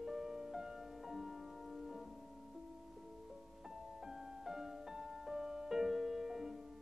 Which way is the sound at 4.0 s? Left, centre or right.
Centre.